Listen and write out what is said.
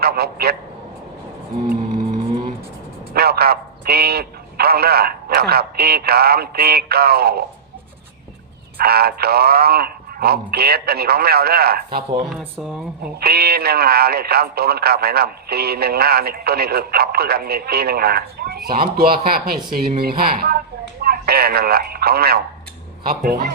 กับ 67 อืม แมวครับ ที่ฟังเด้อแมวครับ 43 49 52 67 อันนี้ของแมวเด้อ ครับผม 526 415เลขสามตัวมันขับให้นำ415นี่ตัวนี้คือขับคือกันนี่415 สามตัวคาบให้415 เออนั่นแหละของแมว ครับผม